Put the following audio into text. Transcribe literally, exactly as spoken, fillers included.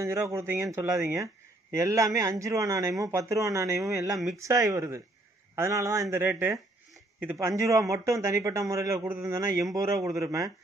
அஞ்சு ரூபா கொடுத்தீங்கன்னு சொல்லாதீங்க. எல்லாமே அஞ்சு ரூபா நாணயமும் பத்து ரூபா நாணயமும் எல்லாம் மிக்ஸ் ஆகி வருது. அதனால தான் இந்த ரேட்டு. இது அஞ்சு ரூபா மட்டும் தனிப்பட்ட முறையில் கொடுத்துருந்தேன்னா எண்பது ரூபா கொடுத்துருப்பேன்.